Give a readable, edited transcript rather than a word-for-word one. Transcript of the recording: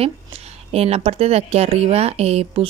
En la parte de aquí arriba puse